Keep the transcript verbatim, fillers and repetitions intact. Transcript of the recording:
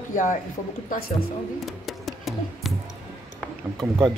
Il y a, il faut beaucoup de patience, hein, on dit. Comme quoi.